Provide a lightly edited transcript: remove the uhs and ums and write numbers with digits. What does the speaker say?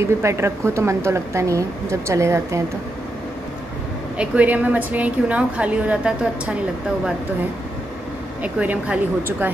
भी पेट रखो तो मन तो लगता नहीं है जब चले जाते हैं तो। एक्वेरियम में मछलियाँ क्यों ना हो, खाली हो जाता है तो अच्छा नहीं लगता, वो बात तो है। एक्वेरियम खाली हो चुका है।